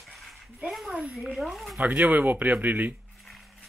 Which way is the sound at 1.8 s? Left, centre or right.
Right.